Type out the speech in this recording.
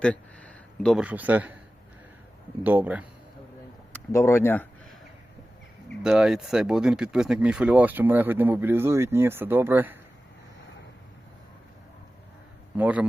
Добре, що все добре. Доброго дня. Да, і це, бо один підписник мій хвилював, що мене хоч не мобілізують. Ні, все добре. Можемо.